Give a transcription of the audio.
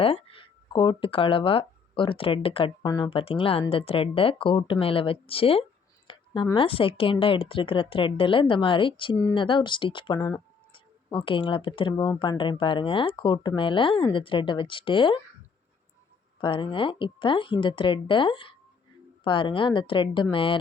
கோட்டுக்கு அளவாக ஒரு த்ரெட்டு கட் பண்ணோம் பார்த்தீங்களா, அந்த த்ரெட்டை கோட்டு மேலே வச்சு நம்ம செகண்டாக எடுத்துருக்கிற த்ரெட்டில் இந்த மாதிரி சின்னதாக ஒரு ஸ்டிச் பண்ணணும். ஓகேங்களா? இப்போ திரும்பவும் பண்ணுறேன் பாருங்கள். கோட்டு மேலே அந்த த்ரெட்டை வச்சுட்டு பாருங்கள். இப்போ இந்த த்ரெட்டை பாருங்கள், அந்த த்ரெட்டு மேலே.